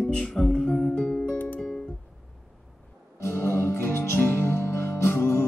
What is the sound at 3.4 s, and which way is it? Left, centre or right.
Music, left.